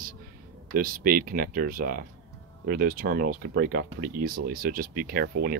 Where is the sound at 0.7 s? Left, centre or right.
Right.